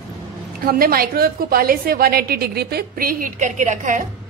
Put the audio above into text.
हमने माइक्रोवेव को पहले से 180 डिग्री पे प्री हीट करके रखा है।